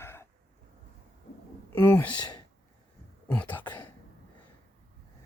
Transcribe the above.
Ну ось. Отак.